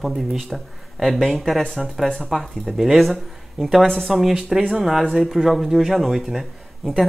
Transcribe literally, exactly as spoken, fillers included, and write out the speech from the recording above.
Ponto de vista, é bem interessante para essa partida, beleza? Então essas são minhas três análises aí para os jogos de hoje à noite, né?